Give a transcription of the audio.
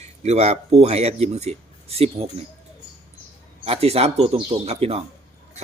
หรือว่าปูให้แอดยิมจังซี่16นี่ อาจสิ3ตัวตรงๆครับพี่น้อง